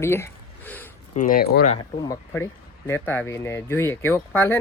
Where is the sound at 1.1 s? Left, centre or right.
Left.